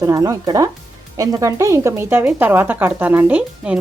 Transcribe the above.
ఇక్కడ, ఎందుకంటే ఇంకా మిగతావి తర్వాత కడతానండి నేను.